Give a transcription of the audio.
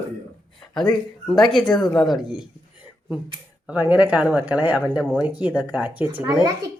അത് ഉണ്ടാക്കി വെച്ചത് തിന്നാൻ തുടങ്ങി. അപ്പം അങ്ങനെ കാണും മക്കളെ, അവന്റെ മോനിക്ക് ഇതൊക്കെ ആക്കി വെച്ചിക്കണ്.